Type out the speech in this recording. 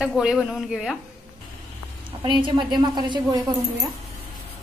आता गोळे बनवून घेऊया. आपण याचे मध्यम आकाराचे गोळे करून घेऊया.